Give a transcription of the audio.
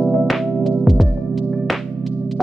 (no speech)